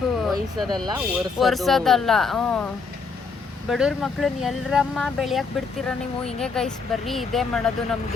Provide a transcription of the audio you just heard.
ವಯಸ್ಸದಲ್ಲ. ಒರ್ಸೋದಲ್ಲ. ಹ್ಞೂ, ಬಡವ್ರ ಮಕ್ಳನ್ನ ಎಲ್ರಮ್ಮ ಬೆಳೆಯಕ್ ಬಿಡ್ತೀರ ನೀವು ಹಿಂಗೆ ಗೈಸ್? ಬರ್ರಿ ಇದೇ ಮಾಡೋದು ನಮಗೆ.